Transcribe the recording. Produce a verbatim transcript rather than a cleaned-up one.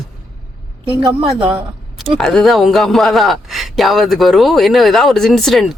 எங்க அம்மா தான். அதுதான் உங்க அம்மா தான் ஞாபகத்துக்கு வரும். என்ன ஏதாவது ஒரு இன்சிடென்ட்.